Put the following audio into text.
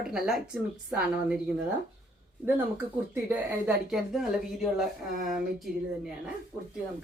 അല്ല, ഇച്ചിരി മിക്സ് ആണ് വന്നിരിക്കുന്നത്. ഇത് നമുക്ക് കുർത്തിയുടെ ഇത് അടിക്കാനത് നല്ല വീതിയുള്ള മെറ്റീരിയൽ തന്നെയാണ്. കുർത്തി നമുക്ക്.